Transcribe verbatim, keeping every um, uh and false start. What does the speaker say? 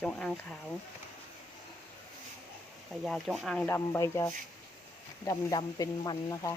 จงอางขาว พญาจงอางดำใบจะ ดำดำเป็นมันนะคะ